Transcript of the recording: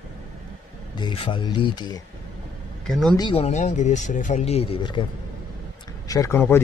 Dei falliti che non dicono neanche di essere falliti, perché cercano poi di